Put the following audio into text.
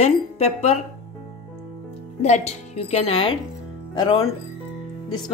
Then pepper that you can add around this.